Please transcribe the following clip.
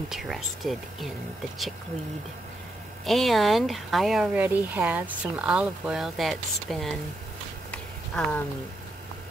Interested in the chickweed. And I already have some olive oil that's been